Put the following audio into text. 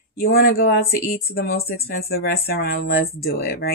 You want to go out to eat to the most expensive restaurant, let's do it, right?